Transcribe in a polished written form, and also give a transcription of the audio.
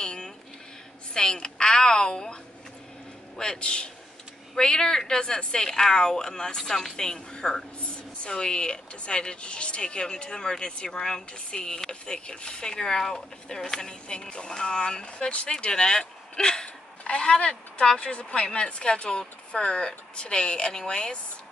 Saying ow, which Raider doesn't say ow unless something hurts. So we decided to just take him to the emergency room to see if they could figure out if there was anything going on, which they didn't. I had a doctor's appointment scheduled for today anyways.